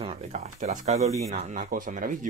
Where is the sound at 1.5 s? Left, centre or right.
Right.